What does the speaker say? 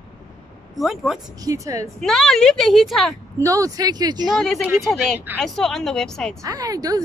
You want what? Heaters. No, leave the heater. No, take it. No, there's a heater there. I saw on the website. I don't.